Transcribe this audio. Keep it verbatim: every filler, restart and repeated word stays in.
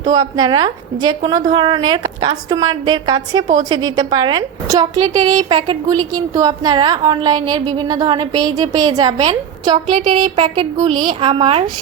আপনারা যে কোনো ধরনের কাস্টমারদের কাছে পৌঁছে দিতে পারেন। চকলেটের এই প্যাকেটগুলি কিন্তু আপনারা অনলাইনের বিভিন্ন ধরনের পেজে পেয়ে যাবেন। চকলেটের এই প্যাকেটগুলি আমার।